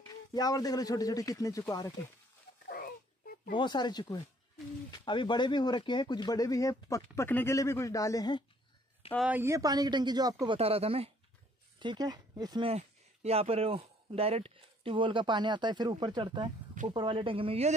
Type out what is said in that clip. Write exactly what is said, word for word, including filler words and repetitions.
यहाँ पर देख लो छोटे छोटे कितने चीकू आ रखे, बहुत सारे चीकू हैं। अभी बड़े भी हो रखे हैं, कुछ बड़े भी हैं, पक, पकने के लिए भी कुछ डाले हैं। आ, ये पानी की टंकी जो आपको बता रहा था मैं, ठीक है, इसमें यहाँ पर डायरेक्ट ट्यूबवेल का पानी आता है, फिर ऊपर चढ़ता है ऊपर वाले टंकी में। ये।